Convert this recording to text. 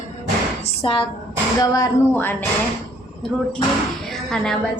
શાક ગવારનું અને રોટલી અને આ બાજુ.